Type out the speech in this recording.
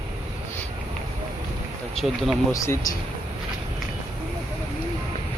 14 নম্বর seat.